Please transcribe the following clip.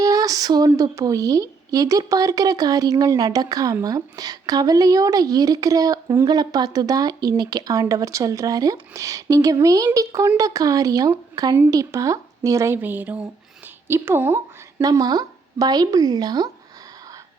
சோர்ந்து போய் எதிர்பார்க்கிற காரியங்கள் நடக்காமல் கவலையோடு இருக்கிற உங்களை பார்த்து தான் இன்றைக்கி ஆண்டவர் சொல்கிறாரு, நீங்கள் வேண்டிக் கொண்ட காரியம் கண்டிப்பாக நிறைவேறும். இப்போது நம்ம பைபிளில்